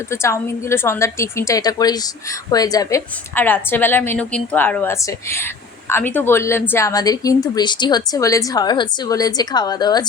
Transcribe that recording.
তো চাউমিন দিল, সন্ধ্যার টিফিনটা এটা করেই হয়ে যাবে। আর রাত্রেবেলার মেনু কিন্তু আরও আছে। আমি তো বললাম যে আমাদের কিন্তু বৃষ্টি হচ্ছে বলে, ঝড় হচ্ছে বলে যে খাওয়া দাওয়া।